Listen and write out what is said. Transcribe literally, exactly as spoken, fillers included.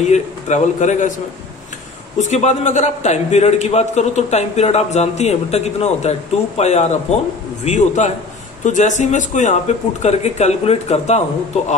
ये ट्रेवल करेगा इसमें। उसके बाद में अगर आप टाइम पीरियड की बात करो तो टाइम पीरियड आप जानती हैं बेटा कितना होता है, two pi r upon v होता है। तो जैसे ही मैं इसको यहाँ पे पुट करके कैलकुलेट करता हूं तो।